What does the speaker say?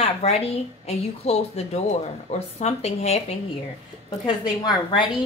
Not ready and you closed the door, or something happened here because they weren't ready.